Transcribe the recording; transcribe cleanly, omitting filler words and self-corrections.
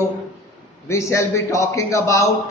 We shall be talking about.